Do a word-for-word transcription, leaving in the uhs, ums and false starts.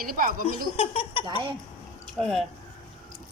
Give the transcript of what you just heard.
หรือเปล่าก็ไม่รู้ ไหน เออ